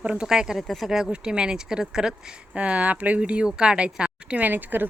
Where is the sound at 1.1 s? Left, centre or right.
Centre.